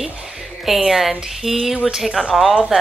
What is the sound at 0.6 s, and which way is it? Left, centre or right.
A woman's voice, centre.